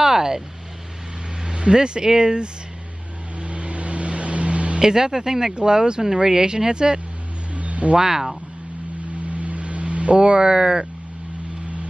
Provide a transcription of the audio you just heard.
God. This is that the thing that glows when the radiation hits it? Wow. Or